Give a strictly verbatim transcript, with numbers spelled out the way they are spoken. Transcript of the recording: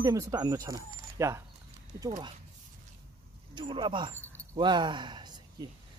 되면서도 안 놓잖아. 야, 이쪽으로 와. 이쪽으로 와봐. 와, 새끼.